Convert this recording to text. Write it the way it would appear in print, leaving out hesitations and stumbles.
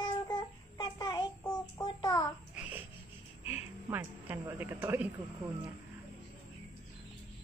Ketoki kuku to. Macan kok diketoki kukunya.